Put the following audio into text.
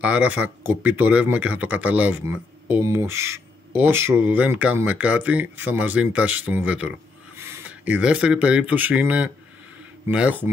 Άρα θα κοπεί το ρεύμα και θα το καταλάβουμε. Όμως όσο δεν κάνουμε κάτι θα μας δίνει τάση στον ουδέτερο. Η δεύτερη περίπτωση είναι να έχουμε